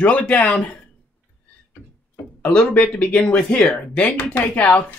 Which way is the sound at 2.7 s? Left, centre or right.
Left.